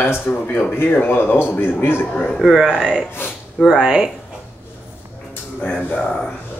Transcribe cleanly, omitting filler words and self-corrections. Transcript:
Master will be over here, and one of those will be the music room. Right. Right. And.